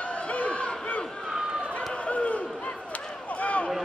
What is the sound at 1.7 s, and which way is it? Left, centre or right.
Run, left.